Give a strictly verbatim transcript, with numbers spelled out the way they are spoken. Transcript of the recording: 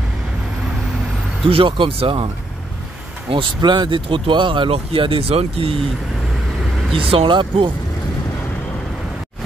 Toujours comme ça, hein. On se plaint des trottoirs alors qu'il y a des zones qui, qui sont là pour.